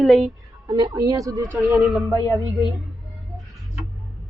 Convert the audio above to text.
લઈ અને અહીંયા સુધી ચણિયાની લંબાઈ આવી ગઈ.